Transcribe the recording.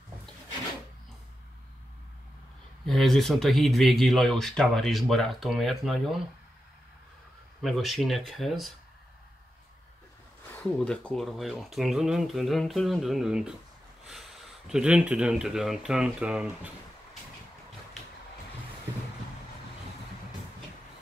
Ez viszont a Hídvégi Lajos Tavares barátomért nagyon. Meg a sinekhez. Hú, de kurva jó.